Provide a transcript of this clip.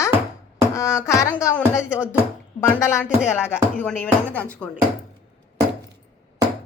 కారంగా ఉన్నది వద్దు, బండ లాంటిది అలాగా. ఇదిగోండి, ఈ విధంగా దంచుకోండి.